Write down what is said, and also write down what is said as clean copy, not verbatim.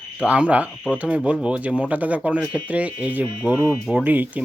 তো আমরা প্রথমে বলবো যে মোটা তাজাকরণের ক্ষেত্রে এই যে গরুর বডি।